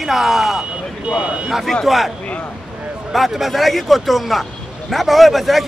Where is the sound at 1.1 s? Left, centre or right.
Right.